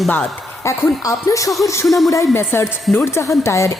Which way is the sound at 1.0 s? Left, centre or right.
Left.